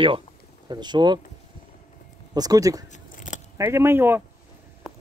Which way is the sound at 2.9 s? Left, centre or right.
Left.